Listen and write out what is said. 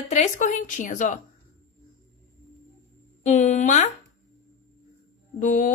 Três correntinhas, ó. Uma, duas.